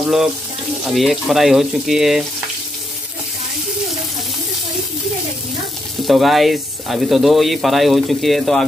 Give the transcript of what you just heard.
लोग। अभी एक फ्राई हो चुकी है। तो गाइस अभी तो दो ही फ्राई हो चुकी है। तो।